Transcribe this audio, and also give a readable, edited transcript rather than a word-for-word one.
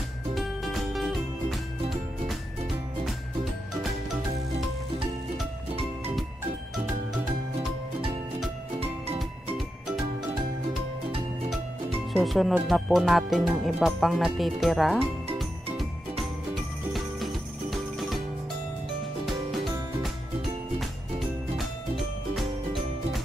Susunod na po natin yung iba pang natitira.